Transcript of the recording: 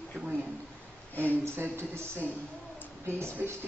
The wind and said to the sea, "Peace, be still."